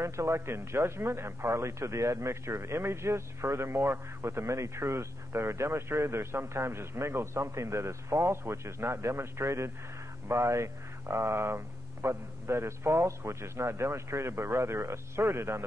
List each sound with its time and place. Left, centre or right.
0.0 s speech: right